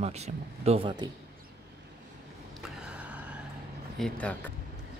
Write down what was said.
Максимум до воды. Итак,